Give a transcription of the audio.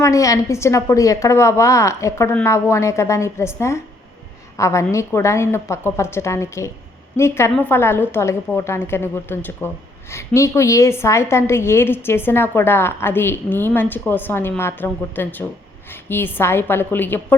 అని అనిపించినప్పుడు ఎక్కడ బాబా ఎక్కడున్నావు అనే కదా నీ ప్రశ్న. అవన్నీ కూడా నిన్ను పక్వపరచటానికే, నీ కర్మఫలాలు తొలగిపోవటానికని గుర్తుంచుకో. నీకు ఏ సాయి తండ్రి ఏది చేసినా కూడా అది నీ మంచి కోసం అని మాత్రం గుర్తుంచు. ఈ సాయి పలుకులు ఎప్పుడు.